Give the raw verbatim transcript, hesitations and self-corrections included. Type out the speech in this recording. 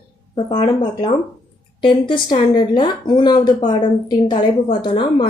இப்போ பாடம் பார்க்கலாம். டென்த்து ஸ்டாண்டர்டில் மூணாவது பாடத்தின் தலைப்பு பார்த்தோன்னா.